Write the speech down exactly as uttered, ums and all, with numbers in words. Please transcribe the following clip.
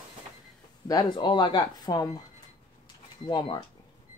That is all I got from Walmart.